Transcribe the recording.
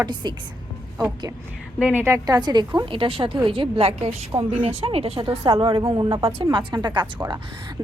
46। ওকে, দেন এটা একটা আছে দেখুন, এটার সাথে ওই যে black ash combination, এটার সাথেও সালোয়ার এবং ওড়না পাচ্ছেন, মাঝখানটা কাজ করা।